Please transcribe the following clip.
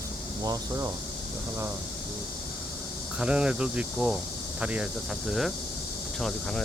모았어요. 하나, 둘, 가는 애들도 있고 다리에 잔뜩 붙여가지고 가는.